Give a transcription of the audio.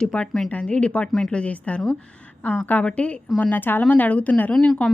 Department అండి, డిపార్ట్మెంట్లో చేస్తారు. కాబట్టి మొన్న చాలామంది అడుగుతున్నారు, నేను.